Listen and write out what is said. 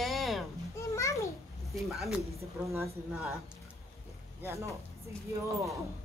Sí, mami. Sí, mami, dice, pero no hace nada. Ya no siguió.